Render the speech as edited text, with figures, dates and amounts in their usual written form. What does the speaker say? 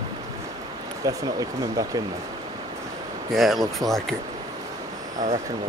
Definitely coming back in then. Yeah, it looks like it. I reckon we'll